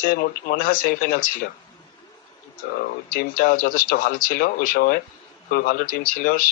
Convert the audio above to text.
মনে হয় সেমিফাইনাল ছিল। তো টিমটা যথেষ্ট ভালো ছিল ওই সময়, খুবই ভালো টিম ছিল।